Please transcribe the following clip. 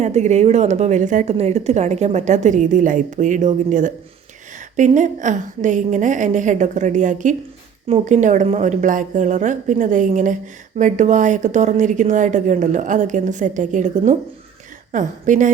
അത് ഗ്രേ കൂടെ വന്നപ്പോൾ വലുതായിട്ടൊന്നും എടുത്ത് കാണിക്കാൻ പറ്റാത്ത രീതിയിലായിപ്പോയി ഡോഗിന്റേത്. പിന്നെ ദേ ഇങ്ങനെ അതിന്റെ ഹെഡൊക്കെ റെഡിയാക്കി, മൂക്കിന്റെ അവിടെ ഒരു ബ്ലാക്ക് കളറ്, പിന്നെ ദേ ഇങ്ങനെ വെട്ടുവായൊക്കെ തുറന്നിരിക്കുന്നതായിട്ടൊക്കെ ഉണ്ടല്ലോ, അതൊക്കെ ഒന്ന് സെറ്റാക്കി എടുക്കുന്നു. പിന്നെ.